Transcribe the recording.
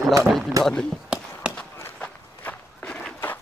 Pilani, pilani.